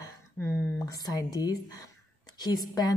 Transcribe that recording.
scientist. He spent